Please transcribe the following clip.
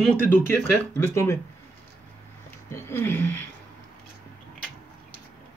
Montée d'hockey, frère, laisse tomber.